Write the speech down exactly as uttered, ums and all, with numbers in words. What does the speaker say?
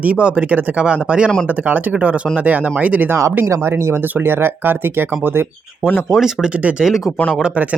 தீபாவை பிரிக்கிறதுக்காக அந்த பரிகாரம் பண்ணுறதுக்கு அழைச்சிக்கிட்டு வர சொன்னதே அந்த மைதிலி தான் அப்படிங்கிற மாதிரி நீ வந்து சொல்லிடுற. கார்த்திக் கேட்கும்போது உன்னை போலீஸ் பிடிச்சிட்டு ஜெயிலுக்கு போனால் கூட பிரச்சனை.